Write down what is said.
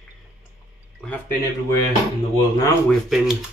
We have been everywhere in the world now. We've been